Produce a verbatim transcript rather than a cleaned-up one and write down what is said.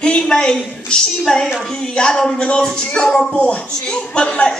He may, she may, or he, I don't even know if it's a girl or boy. But let